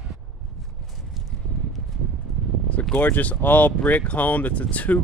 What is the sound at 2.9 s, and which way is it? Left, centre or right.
Speech, left.